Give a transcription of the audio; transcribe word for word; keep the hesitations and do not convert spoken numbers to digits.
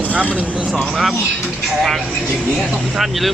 ครับมือหนึ่งมือสองนะครับ ฝาก ทุกท่านอย่าลืม